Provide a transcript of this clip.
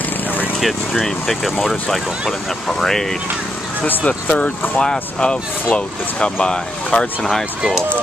Every kid's dream, take their motorcycle, put it in their parade. This is the third class of float that's come by, Cardston High School.